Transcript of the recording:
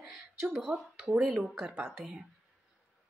जो बहुत थोड़े लोग कर पाते हैं।